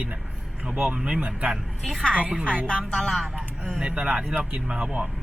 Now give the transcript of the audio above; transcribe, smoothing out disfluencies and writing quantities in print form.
นอ่ะเขาบอกมันไม่เหมือนกัน ที่ขาย ก็เพิ่งรู้ ขายตามตลาดอ่ะเออ ในตลาดที่เรากินมาเขาบอก